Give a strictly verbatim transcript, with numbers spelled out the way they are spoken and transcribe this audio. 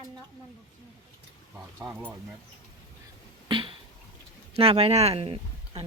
เนาะมันบ่กิน ปากข้างร้อยเมตร หน้าไปหน้าอันอัน